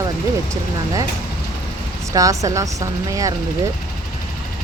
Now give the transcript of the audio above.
வந்து வச்சுருந்தாங்க. ஸ்டார்ஸ் எல்லாம் செம்மையாக இருந்தது.